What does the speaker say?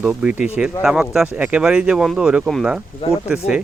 ব্রিটিশের। তামাক চাষ একেবারেই যে বন্ধ ওরকম না, করতেছে।